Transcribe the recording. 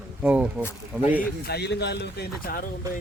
ഓ ഓ. കയ്യിലും കാലിലും ഒക്കെ ഇതിന്റെ ചാറ് കൊണ്ട്.